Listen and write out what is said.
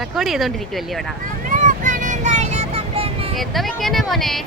Record ചെയ്തോണ്ടിരിക്കുവല്ലേ ഇവിടെ? എന്താ വെക്കാനാ മോനെ?